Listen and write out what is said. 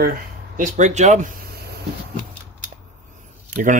For this brake job, you're going to